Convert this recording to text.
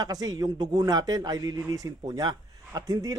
Kasi yung dugo natin ay lilinisin po niya. At hindi